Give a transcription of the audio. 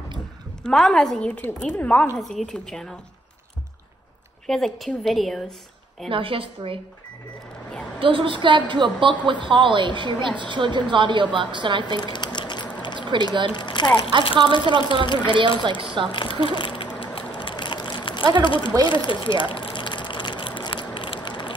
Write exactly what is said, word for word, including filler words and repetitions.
Mom has a YouTube. Even Mom has a YouTube channel. She has like two videos. And No, she has three. Yeah. Go subscribe to A Book with Holly. She reads children's audiobooks, and I think it's pretty good. Okay. I've commented on some of her videos, like, suck. I got a with Wavis is here.